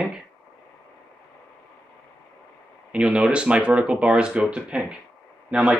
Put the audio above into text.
And you'll notice my vertical bars go to pink. Now my